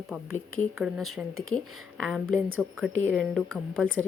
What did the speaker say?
పబ్లిక్కి ఇక్కడున్న స్ట్రెంత్కి అంబులెన్స్ ఒకటి రెండు కంపల్సరీ.